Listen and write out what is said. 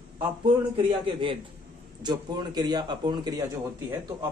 अपूर्ण क्रिया के भेद, जो पूर्ण क्रिया अपूर्ण क्रिया जो होती है, तो।